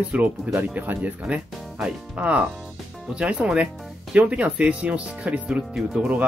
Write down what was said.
スロープ下りって感じですかね。はい。まあ、どちらにしてもね、基本的には制震をしっかりするっていうところが